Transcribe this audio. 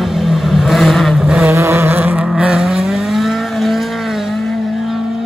(no speech)